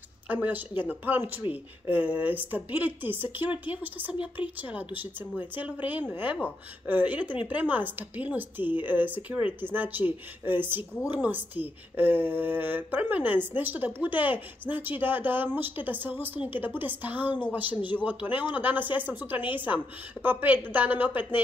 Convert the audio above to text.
Ajmo još jedno, palm tree, stability, security, evo što sam ja pričala, dušice moje, cijelo vrijeme, evo, idete mi prema stabilnosti, security, znači sigurnosti, permanence, nešto da bude, znači da možete da se oslonite, da bude stalno u vašem životu, ne ono danas jesam, sutra nisam, pa 5 dana me opet.